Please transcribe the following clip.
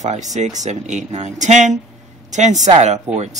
5, 6, 7, 8, 9, 10. 10 SATA ports.